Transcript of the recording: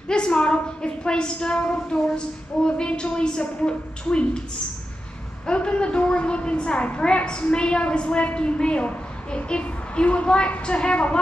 This model, if placed out of doors, will eventually support tweets. Open the door and look inside. Perhaps Mayo has left you mail. If you would like to have a